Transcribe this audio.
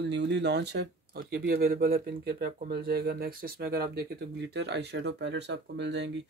Newly launch है और ये भी अवेलेबल है, पिन केयर पे आपको मिल जाएगा। नेक्स्ट इसमें अगर आप देखें तो glitter eye shadow pallets आपको मिल जाएंगी।